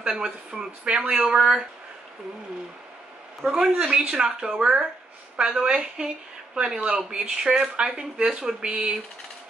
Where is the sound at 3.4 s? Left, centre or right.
Centre.